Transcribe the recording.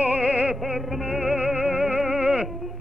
E per me.